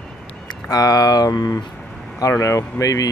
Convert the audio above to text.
I don't know, maybe